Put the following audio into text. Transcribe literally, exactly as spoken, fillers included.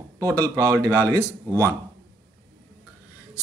Total probability value is one.